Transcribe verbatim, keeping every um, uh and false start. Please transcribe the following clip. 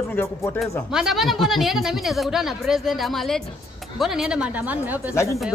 Tungekupoteza. Maandamano mbona niende na mimi naweza kutana na president ama lady? Mbona niende maandamano na hiyo pesa? Lakini.